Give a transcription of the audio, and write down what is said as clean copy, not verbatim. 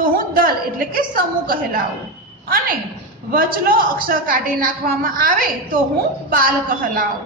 હું દલ એટલે કે સમૂહ કહેલાવું અને વચલો અક્ષર કાઢી નાખવામાં આવે તો હું બાલ કહેલાવું.